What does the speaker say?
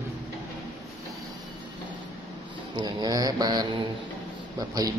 ញ៉ាបាន20។